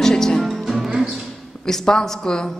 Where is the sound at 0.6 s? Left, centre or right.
Centre.